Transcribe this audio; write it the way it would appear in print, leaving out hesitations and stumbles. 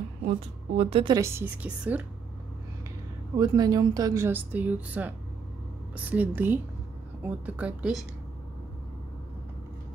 Вот это российский сыр. Вот на нем также остаются следы. Вот такая плесень.